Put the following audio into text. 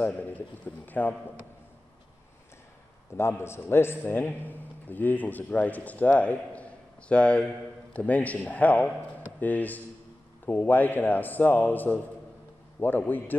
So many that you couldn't count them. The numbers are less then, the evils are greater today. So to mention hell is to awaken ourselves of what are we doing.